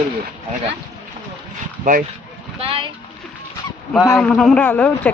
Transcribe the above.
Bye. Bye. నా మనమరాలు.